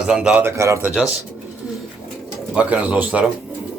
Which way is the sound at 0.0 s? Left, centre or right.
Centre.